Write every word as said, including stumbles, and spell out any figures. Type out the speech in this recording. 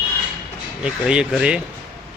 નીકળીએ ઘરે.